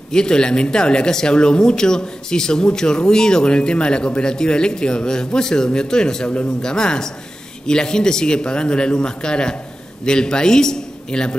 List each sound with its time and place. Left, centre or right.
0.1 s speech: centre